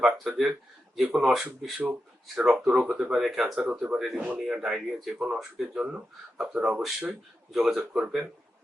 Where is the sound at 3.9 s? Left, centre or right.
Centre.